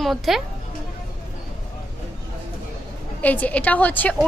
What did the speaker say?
মধ্যে এই যে এটা হচ্ছে।